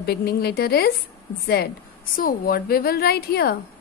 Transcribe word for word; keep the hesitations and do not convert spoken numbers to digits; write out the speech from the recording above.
Beginning letter is Z. So what we will write here?